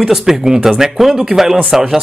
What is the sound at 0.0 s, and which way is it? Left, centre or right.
Speech, centre.